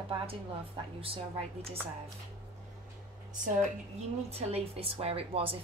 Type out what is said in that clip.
Abiding love that you so rightly deserve. So you need to leave this where it was. If